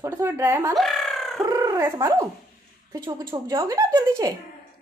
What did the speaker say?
थोड़ा थोड़ा ड्राई मारो, ऐसे मारो, फिर छोक छोक जाओगे ना आप जल्दी से।